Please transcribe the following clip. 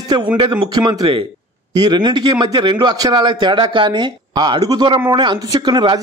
ఉండేది ముఖ్యమంత్రే. ఈ రెండింటికి మధ్య రెండు అక్షరాలే తేడా, కానీ ఆ అడుగు దూరంలోనే అంతుచిక్కని.